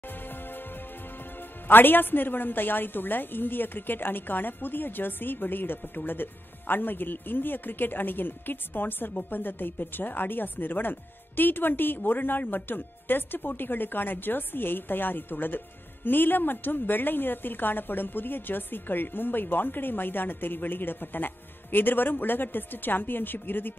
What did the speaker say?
அடியாஸ் நிறுவனம் தயாரித்துள்ள இந்திய கிரிக்கெட் அணிக்கான புதிய ஜெர்சி வெளியிடப்பட்டுள்ளது. அண்மையில் இந்திய கிரிக்கெட் அணியின் கிட் ஸ்பான்சர் ஒப்பந்தத்தை பெற்ற அடியாஸ் நிறுவனம் T20 ஒருநாள் மற்றும் டெஸ்ட் போட்டிகளுக்கான ஜெர்சியை தயாரித்துள்ளது. நீலம் மற்றும் வெள்ளை நிறத்தில் காணப்படும் புதிய ஜெர்சிக்கள் மும்பை வான்கடே மைதானத்தில் வெளியிடப்பட்டன. எதிர்வரும் உலக டெஸ்ட் சாம்பியன்ஷிப் இறுதிப்